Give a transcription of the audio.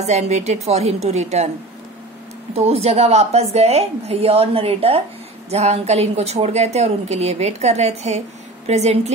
And waited for him to return. तो उस जगह वापस गए भैया और नरेटर, जहां अंकल इनको छोड़ गए थे और उनके लिए वेट कर रहे थे। प्रेजेंटली।